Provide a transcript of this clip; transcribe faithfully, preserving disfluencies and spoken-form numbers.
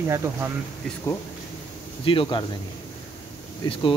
है तो हम इसको ज़ीरो कर देंगे। इसको।